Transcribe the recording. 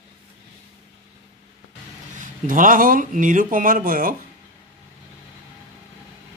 ধৰা হ'ল নিৰুপমাৰ বয়স।